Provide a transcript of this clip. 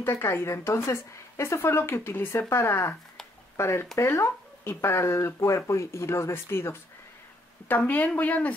Caída. Entonces, esto fue lo que utilicé para el pelo y para el cuerpo y los vestidos. También voy a